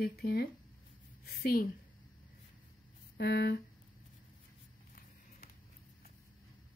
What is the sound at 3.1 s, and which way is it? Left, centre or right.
Speech, left.